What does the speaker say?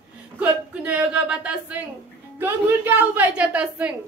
Көп күнөөгө батасың, көңүлгө албай жатасың.